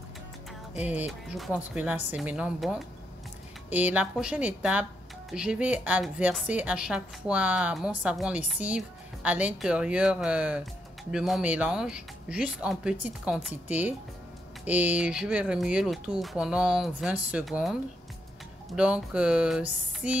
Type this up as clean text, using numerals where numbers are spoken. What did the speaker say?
Et je pense que là, c'est maintenant bon. Et la prochaine étape, je vais verser à chaque fois mon savon lessive à l'intérieur de mon mélange, juste en petite quantité. Et je vais remuer le tout pendant 20 secondes. Donc, si